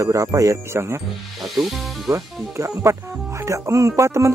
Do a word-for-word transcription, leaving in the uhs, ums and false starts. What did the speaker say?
Berapa ya pisangnya? Satu, dua, tiga, empat. Ada empat teman.